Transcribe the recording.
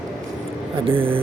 Ada.